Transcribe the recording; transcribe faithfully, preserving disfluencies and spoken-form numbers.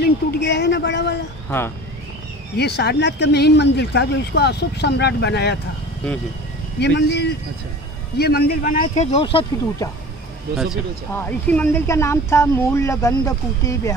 टूट गया है ना बड़ा वाला। हाँ। ये सारनाथ का मेन मंदिर था जो इसको अशोक सम्राट बनाया था। हम्म हम्म। ये मंदिर अच्छा। ये मंदिर बनाए थे दो सौ फीट ऊंचा। दो सौ फीट ऊंचा। हाँ, इसी मंदिर का नाम था मूल गंध कुटी।